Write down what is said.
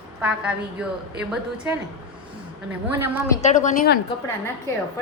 પાક આવી ગયો, એ બધું છે ને. અને હું ને મમ્મી તડકો નીકળે ને કપડાં નાખી.